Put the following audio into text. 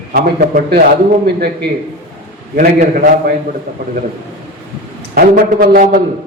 அமைக்கப்பட்டு அதுவும் இன்றைக்கு இளைஞர்களால் பயன்படுத்தப்படுகிறது. அது மட்டுமல்லாமல்